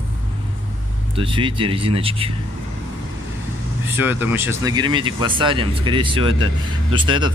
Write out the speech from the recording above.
То есть, видите, резиночки. Все это мы сейчас на герметик посадим. Скорее всего, это... Потому что этот